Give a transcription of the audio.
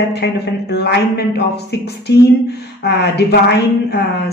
That kind of an alignment of 16 divine